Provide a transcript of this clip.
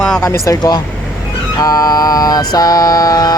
Mga kamister ko. Sa